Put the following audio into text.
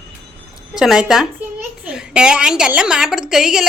ಚೆನ್ನಾಯ್ತಾ? ಏ, ಹಂಗೆಲ್ಲ ಮಾಡ್ಬಾರ್ದು ಕೈಗೆಲ್ಲ.